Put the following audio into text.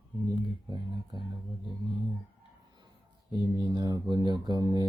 ยิ่งขึ้นไป ณ กาลบัดนี้ Iminā puññakammena